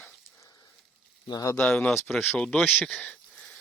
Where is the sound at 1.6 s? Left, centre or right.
Centre.